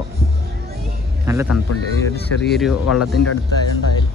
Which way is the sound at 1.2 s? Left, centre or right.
Centre.